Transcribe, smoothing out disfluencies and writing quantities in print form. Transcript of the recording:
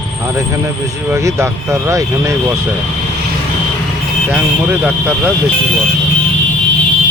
আর এখানে বেশিরভাগই ডাক্তাররা এখানেই বসে, ট্যাঙ্ক মোড়ে ডাক্তাররা বেশি বসে।